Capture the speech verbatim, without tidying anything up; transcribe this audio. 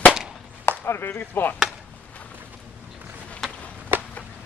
All right, baby, get the ball.